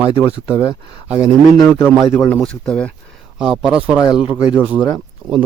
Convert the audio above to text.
ಮಾಹಿತಿಗಳು ಸಿಗ್ತವೆ. ಹಾಗೆ ನಿಮ್ಮಿಂದಲೂ ಕೆಲವು ಮಾಹಿತಿಗಳು ನಮಗೆ ಸಿಗ್ತವೆ. ಪರಸ್ಪರ ಎಲ್ಲರೂ ಕೈ ಜೋಡಿಸಿದ್ರೆ ಒಂದು.